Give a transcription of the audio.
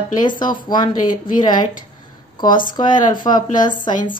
Place of 1 we write cos square alpha plus sin.